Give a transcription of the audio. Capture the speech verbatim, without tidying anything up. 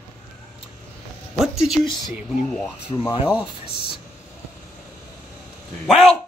What did you see when you walked through my office? Dude. Well,